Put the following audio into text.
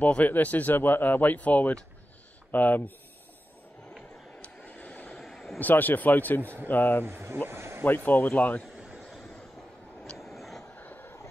Above it, this is a weight forward. It's actually a floating weight forward line.